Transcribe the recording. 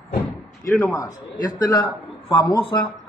Miren nomás, esta es la famosa